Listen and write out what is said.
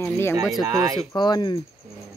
เลี้ยงเบิดสุผู้สุคน แม่น